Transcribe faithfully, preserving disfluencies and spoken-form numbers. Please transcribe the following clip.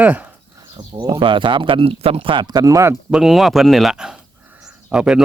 อ ครับผม ก็ถามกันสัมภาษณ์กันมาเบิ่งว่าเพิ่นนี่ล่ะ เอาเป็น